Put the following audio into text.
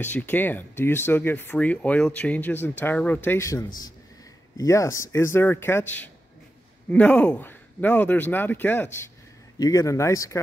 Yes, you can. Do you still get free oil changes and tire rotations? Yes. Is there a catch? No. No, there's not a catch. You get a nice car.